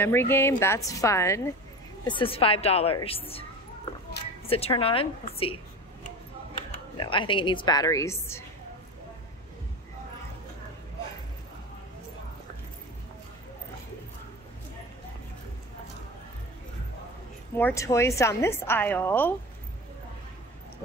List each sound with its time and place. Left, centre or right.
0.0 s a woman's voice: centre
4.5 s a woman's voice: left
7.0 s a woman's voice: centre
17.6 s a woman's voice: centre